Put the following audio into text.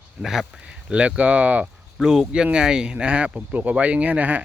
นะครับ แล้วก็ปลูกยังไงนะฮะผมปลูกเอาไว้อย่างเงี้ยนะฮะ